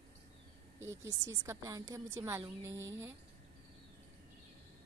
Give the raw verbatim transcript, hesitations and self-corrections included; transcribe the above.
ये किस चीज़ का प्लांट है मुझे मालूम नहीं है।